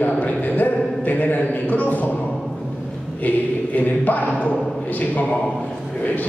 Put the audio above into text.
A pretender tener el micrófono en el palco, es decir, como